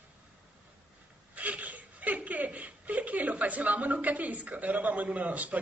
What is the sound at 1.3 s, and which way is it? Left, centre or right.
Speech, right.